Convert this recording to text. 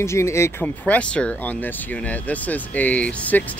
Changing a compressor on this unit. This is a 6